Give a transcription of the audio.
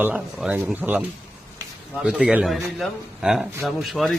ওয়ালাইকুম সালাম। কইতে গেলেন? হ্যাঁ।